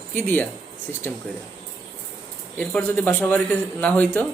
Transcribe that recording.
কি দিয়া সিস্টেম করে। এরপর যদি বাসা বাড়িতে না হইতো।